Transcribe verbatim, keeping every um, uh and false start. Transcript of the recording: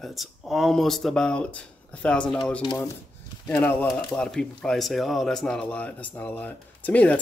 That's almost about a thousand dollars a month. And a lot, a lot of people probably say, oh, that's not a lot. That's not a lot. To me, that's